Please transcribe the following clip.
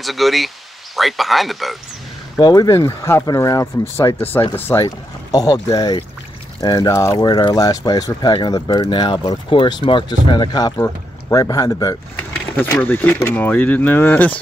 A goodie right behind the boat. Well, we've been hopping around from site to site to site all day, and we're at our last place. We're packing on the boat now, but of course, Mark just found a copper right behind the boat. That's where they keep them all. You didn't know that?